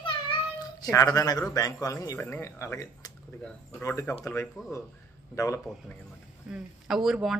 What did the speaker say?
Sharada Nagar, bank colony ఇవన్నీ అలాగే కొద్దిగా రోడ్డుకి అవతల వైపు డెవలప్ అవుతున్నాయి అన్నమాట. ఆ ఊరు బాగుంటుంది.